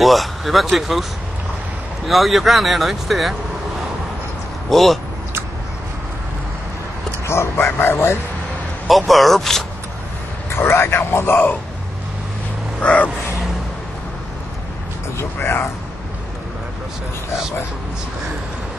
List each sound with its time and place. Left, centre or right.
0.0 s speech: centre
2.0 s speech: centre
4.6 s speech: centre
7.2 s speech: left
8.8 s speech: centre
10.5 s speech: left
12.8 s vehicle: left
15.1 s speech: left